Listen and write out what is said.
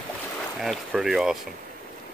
That's pretty awesome.